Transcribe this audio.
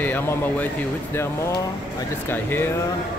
Hey, I'm on my way to Richdale Mall. I just got here.